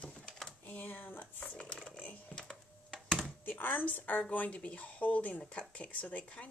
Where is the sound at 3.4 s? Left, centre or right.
Left.